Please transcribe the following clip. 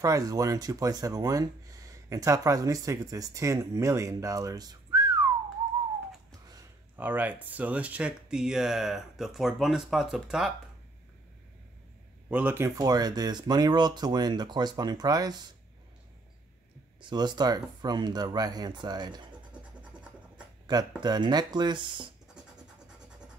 Prize is 1 in 2.71, and top prize on these tickets is $10 million. All right, so let's check the four bonus spots up top. We're looking for this money roll to win the corresponding prize. So let's start from the right hand side. Got the necklace.